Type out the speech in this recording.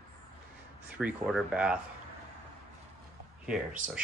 Three-quarter bath here. So